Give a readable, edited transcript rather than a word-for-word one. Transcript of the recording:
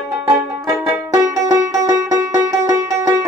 (no speech)